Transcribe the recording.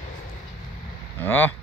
Ja.